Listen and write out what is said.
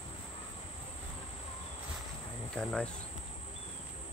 You got a nice.